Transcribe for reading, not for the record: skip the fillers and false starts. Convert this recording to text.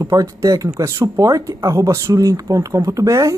Suporte técnico é suporte@sulink.com.br.